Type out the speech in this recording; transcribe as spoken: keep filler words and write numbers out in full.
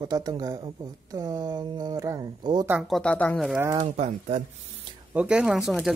Kota Tengah apa? Tangerang. Oh, Tang Kota Tangerang, Banten. Oke, langsung aja.